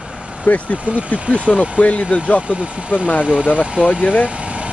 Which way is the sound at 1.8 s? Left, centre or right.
Left.